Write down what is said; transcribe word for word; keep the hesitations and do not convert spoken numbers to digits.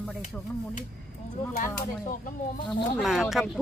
บ่ได้โชคนำหมู่นี่ ลูกหลานบ่ได้โชคน้ำหมูมาขอ มาคำ